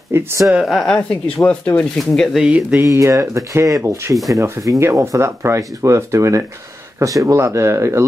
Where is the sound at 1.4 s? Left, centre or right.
Centre.